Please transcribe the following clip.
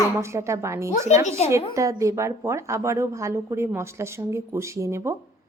মশলাটা বানিয়েছিলাম সেটা দেবার পর আবারও ভালো করে মশলার সঙ্গে কষিয়ে নেব।